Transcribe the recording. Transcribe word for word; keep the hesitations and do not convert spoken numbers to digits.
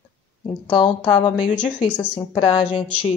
Então tava meio difícil assim pra gente.